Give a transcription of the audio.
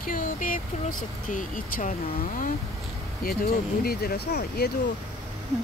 큐빅 플로스티 2,000원. 얘도 물이 들어서 얘도.